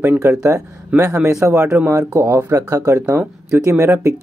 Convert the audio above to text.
Depend करता है। मैं हमेशा वाटरमार्क को ऑफ रखा करता हूँ क्योंकि मेरा पिक्चर।